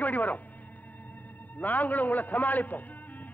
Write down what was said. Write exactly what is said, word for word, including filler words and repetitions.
வேண்டி வரும். நாங்களும் உங்களை சமாளிப்போம்.